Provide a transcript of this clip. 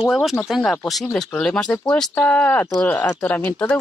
Huevos no tenga posibles problemas de puesta, atoramiento de